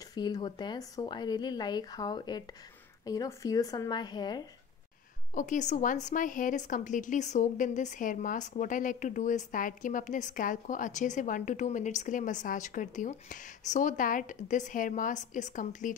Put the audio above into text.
Feel होते हैं। So I really like how it feels on my hair. Okay, so once my hair is completely soaked in this hair mask, what I like to do is that कि मैं अपने scalp को अच्छे से 1 to 2 minutes के लिए massage करती हूँ, so that this hair mask is completely